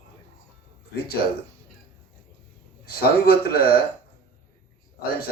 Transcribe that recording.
Reach ஆகுது. சமீபத்தில் ராஜன்.